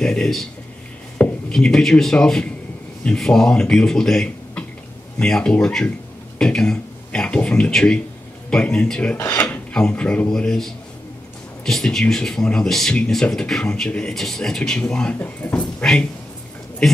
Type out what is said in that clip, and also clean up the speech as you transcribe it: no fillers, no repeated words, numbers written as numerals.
That is. Can you picture yourself in fall on a beautiful day in the apple orchard, picking an apple from the tree, biting into it? How incredible it is. Just the juices flowing, how the sweetness of it, the crunch of it. It's just, that's what you want, right? Isn't